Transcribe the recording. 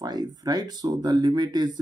5, right? So the limit is